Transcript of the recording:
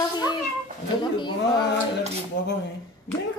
I love you. Bye. I love you. Bye.